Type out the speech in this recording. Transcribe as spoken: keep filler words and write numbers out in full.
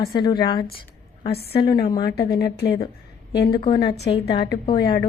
అసలు రాజ్ అస్సలు నా మాట వినట్లేదు. ఎందుకో నా చేయి దాటిపోయాడు.